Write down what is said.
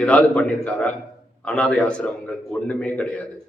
ஏதாவது பண்ணியிருக்காரா? அனாதை ஆசிரமங்கள் ஒண்ணுமே கிடையாது.